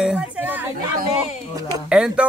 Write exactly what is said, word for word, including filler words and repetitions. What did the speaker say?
Entonces.